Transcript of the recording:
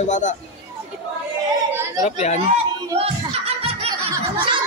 Bata. Sarap yan.